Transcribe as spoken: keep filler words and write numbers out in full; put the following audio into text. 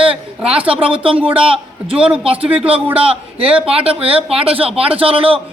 రాష్ట్ర ప్రభుత్వం కూడా జూన్ ఫస్ట్ వీక్లో కూడా ఏ పాఠ ఏ పాఠశాల పాఠశాలలో.